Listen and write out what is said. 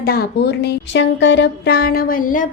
Pune Shankar प्राणवल्लभ.